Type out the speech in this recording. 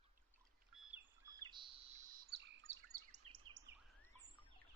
(no speech)